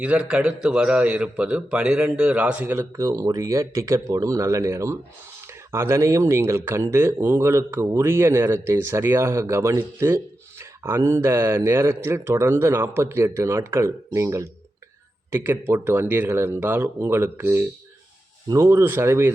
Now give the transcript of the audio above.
இதற்கடுத்து வர இருப்பது 12 ராசிகளுக்கு உரிய டிக்கெட் போடும் நல்ல நேரம். அதனையும் நீங்கள் கண்டு உங்களுக்கு உரிய நேரத்தை சரியாக கவனித்து அந்த நேரத்தில் தொடர்ந்து 48 நாட்கள் நீங்கள் டிக்கெட் போட்டு வந்தீர்கள் என்றால் உங்களுக்கு 100%